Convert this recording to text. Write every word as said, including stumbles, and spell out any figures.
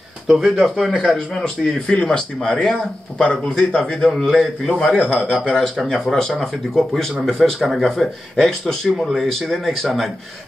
Το βίντεο αυτό είναι χαρισμένο στη φίλη μας τη Μαρία που παρακολουθεί τα βίντεο. Λέει, τη λέω Μαρία, θα, θα περάσεις καμιά φορά σαν αφεντικό που είσαι να με φέρεις κανένα καφέ. Έχεις το σήμο, λέει, εσύ δεν έχεις ανάγκη.